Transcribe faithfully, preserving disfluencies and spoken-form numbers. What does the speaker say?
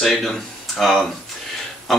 Saved them. Um, I'm